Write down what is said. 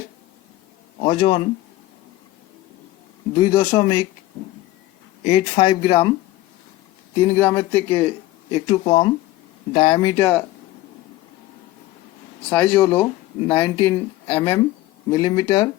ওজন 2.85 গ্রাম, 3 গ্রামের থেকে একটু কম। ডায়ামিটার সাইজ হলো 19 mm মিলিমিটার।